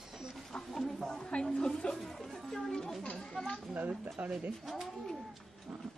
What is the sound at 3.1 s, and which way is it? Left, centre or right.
Speech, centre.